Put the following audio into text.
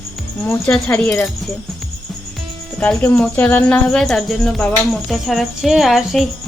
মোচা ছাড়িয়ে রাখছে। তো কালকে মোচা রান্না হবে, তার জন্য বাবা মোচা ছাড়াচ্ছে। আর সেই